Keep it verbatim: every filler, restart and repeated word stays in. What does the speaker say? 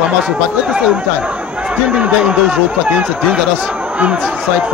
Ramaso, but at the same time, standing there in those ropes against a dangerous inside.